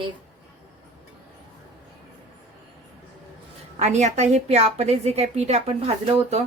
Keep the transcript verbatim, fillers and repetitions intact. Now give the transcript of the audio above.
आणि आता हे आपले जे काही पीठ आपण भाजलं होतं.